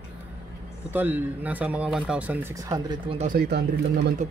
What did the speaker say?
Total, nasa mga 1,600 to 1,800 lang naman to.